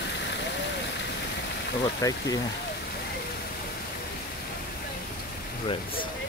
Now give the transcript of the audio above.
Вот такие Reds.